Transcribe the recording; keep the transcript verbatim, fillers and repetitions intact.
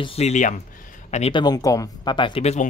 สี่เหลี่ยม อันนี้เป็นวงกลม ปลาแปดสีเป็นวง